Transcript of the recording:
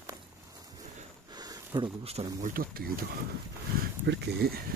Però devo stare molto attento perché